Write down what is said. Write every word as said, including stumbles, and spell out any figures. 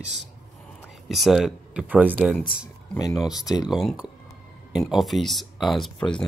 He said the president may not stay long in office as President.